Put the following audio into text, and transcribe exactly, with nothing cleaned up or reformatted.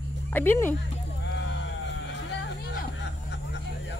Ahí viene.